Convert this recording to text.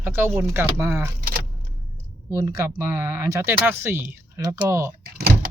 แล้วก็วนกลับมา Uncharted ภาค 4 แล้วก็